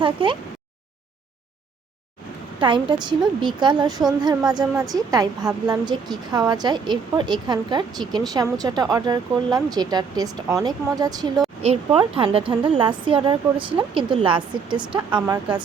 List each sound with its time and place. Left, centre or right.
0.0 s speech: centre
2.6 s a woman's voice: centre